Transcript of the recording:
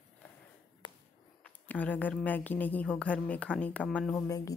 और अगर मैगी नहीं हो घर में, खाने का मन हो मैगी।